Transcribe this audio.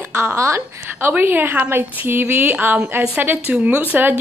On. Over here I have my TV. I set it to move so that